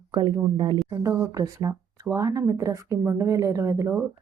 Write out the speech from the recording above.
కలిగి ఉండాలి. రెండవ ప్రశ్న, వాహన మిత్ర స్కీమ్ 2025లో.